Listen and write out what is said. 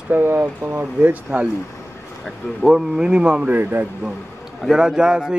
টাকা তোমার ভেজ থালি, একদম ওর মিনিমাম রেট একদম। যারা যা সেই।